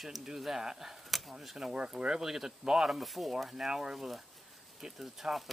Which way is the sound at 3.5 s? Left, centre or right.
Centre.